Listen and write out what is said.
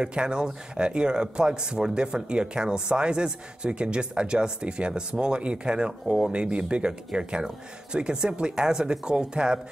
Canal ear plugs for different ear canal sizes, so you can just adjust if you have a smaller ear canal or maybe a bigger ear canal. So you can simply answer the call, tap.